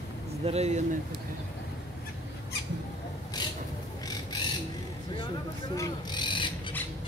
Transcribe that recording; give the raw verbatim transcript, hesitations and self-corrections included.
Здоровенная такая. Еще бассейн.